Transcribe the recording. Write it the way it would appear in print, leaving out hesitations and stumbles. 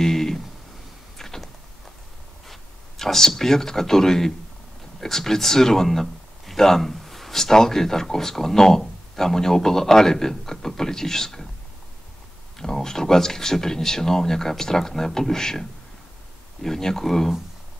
Аспект, который эксплицированно дан в «Сталкере» Тарковского, но там у него было алиби, как бы политическое. У Стругацких все перенесено в некое абстрактное будущее и в некую